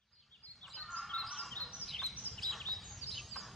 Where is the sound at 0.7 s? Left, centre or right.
Centre.